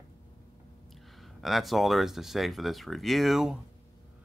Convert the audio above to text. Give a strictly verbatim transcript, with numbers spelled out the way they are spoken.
And that's all there is to say for this review.